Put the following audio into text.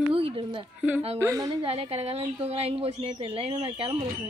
தூக்கிட்டு இருந்தேன். அவங்க வந்தோடனே ஜாலியாக கலகலன்னு தூங்குறான். எங்கே போச்சுனே தெரியல. இன்னும் நான் கிளம்புறேன்.